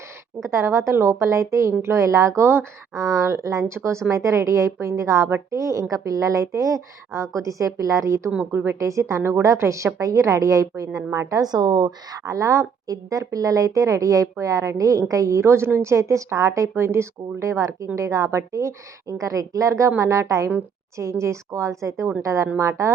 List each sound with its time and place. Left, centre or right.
0.4 s a woman's voice: right
8.5 s speech: right
8.8 s a woman's voice: right
11.4 s a woman's voice: right